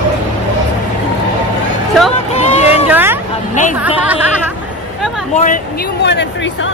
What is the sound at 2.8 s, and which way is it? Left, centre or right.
Vehicle, centre.